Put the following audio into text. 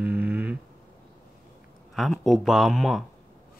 I'm Obama.